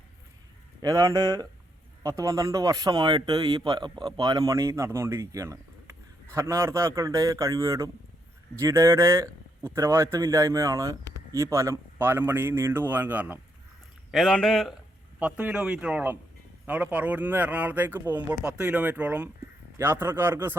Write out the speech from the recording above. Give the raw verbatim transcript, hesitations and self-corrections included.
ഏതാണ്ട് പത്ത് പന്ത്രണ്ട് വർഷമായിട്ട് ഈ പ- പ- പാലം പണി നടന്നുകൊണ്ടിരിക്കുകയാണ്. ഭരണകർത്താക്കളുടെ കഴിവുകേടും ജിഡയുടെ ഉത്തരവാദിത്തമില്ലായ്മയാണ് ഈ പാലം പാലം പണി നീണ്ടുപോകാൻ കാരണം. ഏതാണ്ട് പത്ത് കിലോമീറ്ററോളം നമ്മുടെ പറവൂരിൽ നിന്ന് എറണാകുളത്തേക്ക് പോകുമ്പോൾ പത്ത് കിലോമീറ്ററോളം യാത്രക്കാർക്ക്.